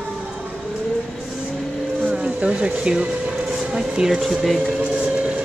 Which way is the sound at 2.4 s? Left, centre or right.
Right.